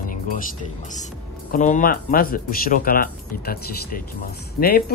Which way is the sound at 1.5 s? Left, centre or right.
Left.